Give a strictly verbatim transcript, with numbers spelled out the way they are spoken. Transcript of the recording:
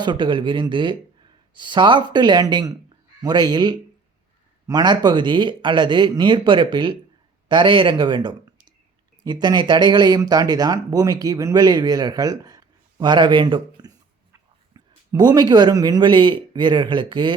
பாராசூட்டுகள் விரிந்து soft landing முறையில் மணற்பகுதி அல்லது நீர்ப்பரப்பில் தரையிறங்க வேண்டும். இத்தனை தடைகளையும் தாண்டிதான் பூமிக்கு விண்வெளி வீரர்கள் வர வேண்டும். பூமிக்கு வரும் விண்வெளி வீரர்களுக்கு.